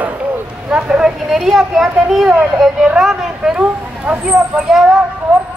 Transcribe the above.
La refinería que ha tenido el derrame en Perú ha sido apoyada por